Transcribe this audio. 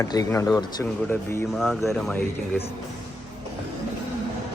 ഇട്ടിരിക്കുന്നുണ്ട്, കുറച്ചും കൂടെ ഭീമാകരമായിരിക്കും ഗൈസ്.